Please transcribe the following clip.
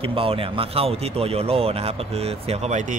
Gimbal เนี่ยมาเข้าที่ตัว YOLO นะครับ ก็คือเสียบเข้าไปที่